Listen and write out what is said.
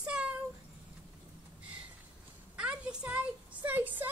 So. And ik zei, so.